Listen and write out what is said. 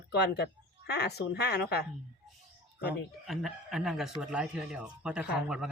ก่อนกับ505เนาะค่ะ วันนี้ อันนั้นก็สวดหลายเทื่อแล้วเพราะแต่ของงวดว่า